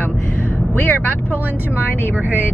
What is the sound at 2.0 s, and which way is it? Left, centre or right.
Speech, left.